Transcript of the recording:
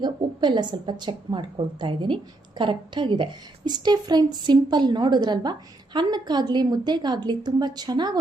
ಈಗ ಉಪ್ಪೆಲ್ಲ ಸ್ವಲ್ಪ ಚೆಕ್ ಮಾಡ್ಕೊಳ್ತಾ ಇದ್ದೀನಿ, ಕರೆಕ್ಟಾಗಿದೆ. ಇಷ್ಟೇ ಫ್ರೆಂಡ್ಸ್, ಸಿಂಪಲ್. ನೋಡಿದ್ರಲ್ವ, ಅನ್ನಕ್ಕಾಗಲಿ ಮುದ್ದೆಗಾಗಲಿ ತುಂಬ ಚೆನ್ನಾಗಿ.